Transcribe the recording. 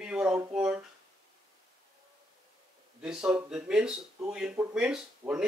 Your output? That means two input means one.